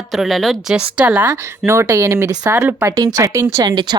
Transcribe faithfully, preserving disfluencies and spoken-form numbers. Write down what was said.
రాత్రులలో just అలా నూట ఎనిమిది సార్లు పఠించ పఠించండి.